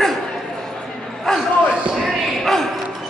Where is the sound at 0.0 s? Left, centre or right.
Centre.